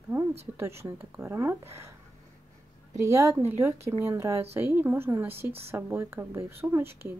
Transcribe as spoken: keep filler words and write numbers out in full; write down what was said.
По-моему, цветочный такой аромат. Приятный, легкий, мне нравится. И можно носить с собой как бы и в сумочке, и